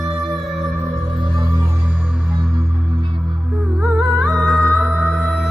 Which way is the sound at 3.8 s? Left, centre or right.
Right.